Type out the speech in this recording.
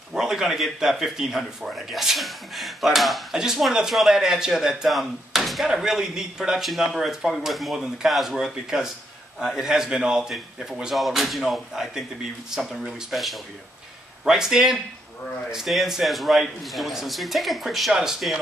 We're only going to get 1,500 for it, I guess. But I just wanted to throw that at you, that it's got a really neat production number. It's probably worth more than the car's worth because it has been altered. If it was all original, I think there'd be something really special here. Right, Stan? Right. Stan says right. He's doing some sweet. Take a quick shot of Stan.